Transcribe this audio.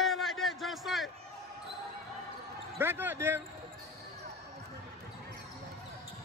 Like that, Josiah. Back up there.